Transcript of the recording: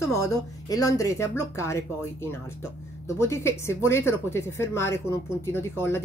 Modo e lo andrete a bloccare poi in alto. Dopodiché, se volete, lo potete fermare con un puntino di colla.